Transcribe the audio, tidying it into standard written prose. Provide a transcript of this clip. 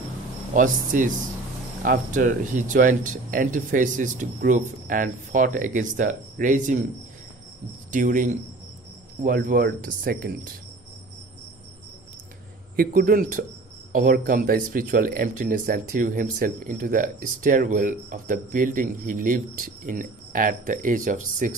Auschwitz after he joined anti-fascist group and fought against the regime during World War II. He couldn't overcome the spiritual emptiness and threw himself into the stairwell of the building he lived in at the age of 6.